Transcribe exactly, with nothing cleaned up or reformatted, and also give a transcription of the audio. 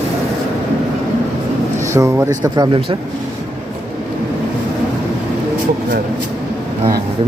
So what is the problem, sir? Hook error. Ah,